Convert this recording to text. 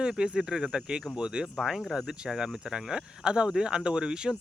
பேசிட்டு இருக்கிறத கேட்கும்போது பயங்கர அதிர்ச்சியாக ஆரம்பிச்சுறாங்க. அதாவது அந்த ஒரு விஷயம்.